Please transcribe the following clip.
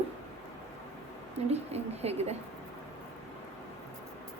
ನೋಡಿ ಹೆಂಗೆ ಹೇಗಿದೆ.